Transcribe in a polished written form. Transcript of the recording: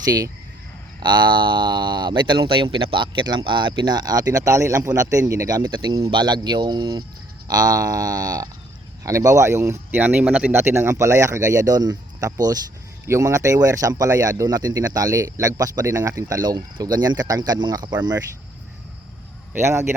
Kasi may talong tayong pinapaakyat lang, tinatali lang po natin, ginagamit nating balag yung halimbawa yung tinaniman natin dati ng ampalaya kagaya doon. Tapos yung mga tie wire sa ampalaya doon natin tinatali, lagpas pa din ang ating talong. So ganyan katangkad mga ka-farmers. Kaya nga.